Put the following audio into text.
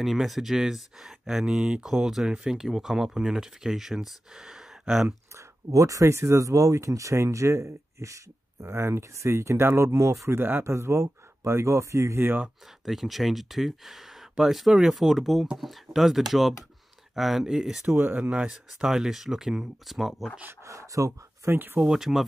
Any messages, any calls or anything, it will come up on your notifications. Watch faces as well, you can change it, and you can see you can download more through the app as well, but you got a few here that you can change it to. But it's very affordable, does the job, and it is still a nice stylish looking smartwatch. So thank you for watching my